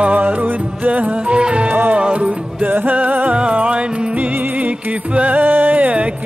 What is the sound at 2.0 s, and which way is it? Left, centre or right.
Music, right.